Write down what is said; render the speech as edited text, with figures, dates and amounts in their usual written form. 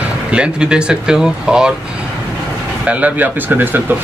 Length भी देख सकते हो और पैनलर भी आप इसका देख सकते हो।